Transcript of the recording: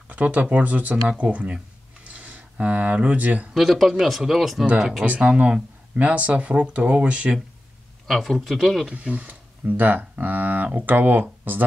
Кто-то пользуется на кухне. Люди... Ну, это под мясо, да, в основном? Да, такие? В основном мясо, фрукты, овощи. А фрукты тоже таким? Да. У кого